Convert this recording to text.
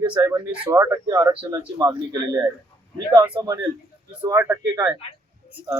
साहेबांनी 16% आरक्षणाची मागणी केलेली आहे. मी तर असं म्हणेल की 16% काय?